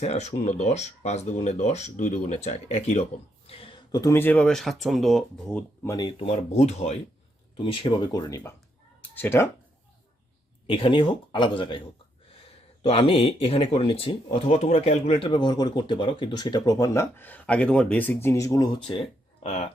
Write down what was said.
আর 0 10, 5 দুগুণে 10, 2 দুগুণে 4, একই রকম। তো তুমি যেভাবে স্বাচ্ছন্দ্য বোধ, মানে তোমার বোধ হয়, তুমি সেভাবে করে নিবা, সেটা এখানেই হোক আলাদা জায়গায় হোক। তো আমি এখানে করে নিচ্ছি, অথবা তোমরা ক্যালকুলেটর ব্যবহার করে করতে পারো, কিন্তু সেটা প্রপার না। আগে তোমার বেসিক জিনিসগুলো হচ্ছে।